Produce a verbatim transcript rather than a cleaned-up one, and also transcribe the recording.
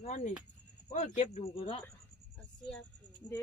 นอนนี่โอ้ยเก็บดูกันเนาะ เอาเสียปู